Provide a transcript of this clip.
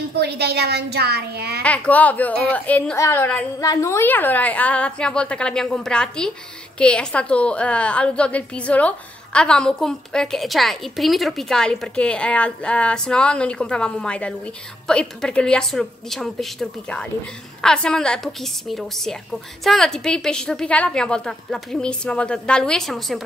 Poi gli dai da mangiare, eh. Ecco, ovvio. Allora, noi, allora, la prima volta che l'abbiamo comprati, che è stato allo Zoo del Pisolo, avevamo cioè i primi tropicali, perché se no non li compravamo mai da lui, poi, perché lui ha solo, diciamo, pesci tropicali. Allora siamo andati, pochissimi rossi, ecco. Siamo andati per i pesci tropicali la prima volta, la primissima volta da lui, e siamo sempre